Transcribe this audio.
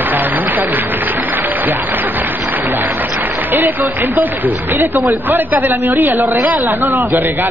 Nunca. Ya. Entonces, eres como el Farkas de la minoría, lo regalas, no. Yo regalo.